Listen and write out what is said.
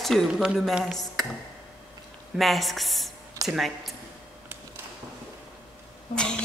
Too. We're gonna do masks tonight.